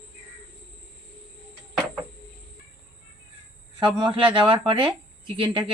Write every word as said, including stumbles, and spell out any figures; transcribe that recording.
সব মশলা দেওয়ার পরে চিকেনটাকে।